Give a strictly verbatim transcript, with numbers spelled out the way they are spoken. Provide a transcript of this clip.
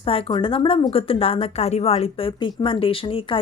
Pack കൊണ്ട് നമ്മുടെ മുഖത്തുണ്ടാകുന്ന കരിവാളിപ്പ്, pigmentation, ഈ.